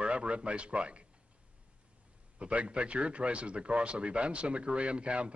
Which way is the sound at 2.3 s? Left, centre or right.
Right.